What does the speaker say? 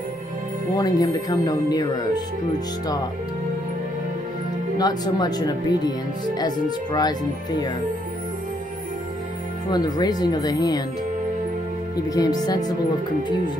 Warning him to come no nearer, Scrooge stopped, not so much in obedience as in surprise and fear. For in the raising of the hand, he became sensible of confusion.